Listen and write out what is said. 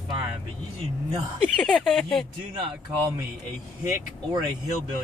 Fine, but you do not call me a hick or a hillbilly.